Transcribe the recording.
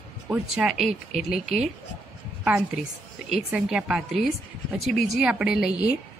ઓછા 1 એટલે કે 35. તો એક સંખ્યા 35. પછી બીજી આપણે લઈએ.